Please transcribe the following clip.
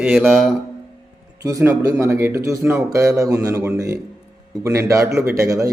ఇలా చూసినప్పుడు మనకి ఎటు చూసినా ఒకేలాగా ఉందనుకోండి. ఇప్పుడు నేను డాట్లో పెట్టా కదా.